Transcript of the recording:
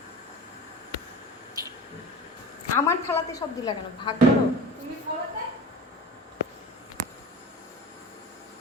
আমার থালাতে সব দিলা কেন? ভাগ করো। তুমি খাওয়াতে।